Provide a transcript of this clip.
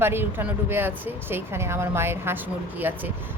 বাড়ির উঠানও ডুবে আছে, সেইখানে আমার মায়ের হাঁস মুরগি আছে।